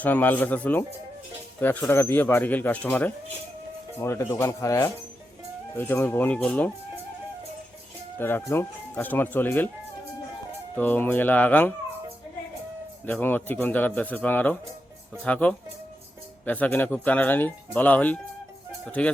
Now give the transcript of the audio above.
সময় মাল বেচা ছিলুম, তো 100 টাকা দিয়ে বাড়ি গেল কাস্টমারে। মোর এটা দোকান খাড়ায়া, তো এইটা আমি বউনি করলুম, এটা রাখলুম, কাস্টমার চলে গেল। তো মুই এলা আগাং, দেখো অতি কোন জায়গাত বেচের পাং আরো। তো থাকো, বেচা কিনা খুব টানাটানি বলা হইল। তো ঠিক আছে।